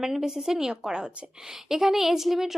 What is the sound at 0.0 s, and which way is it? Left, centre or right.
Speech, centre.